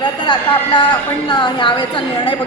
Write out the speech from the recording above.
तर आता आपला आपण ह्यावेळचा निर्णय.